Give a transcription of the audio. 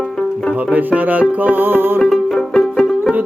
ভাবে সারাক্ষণ।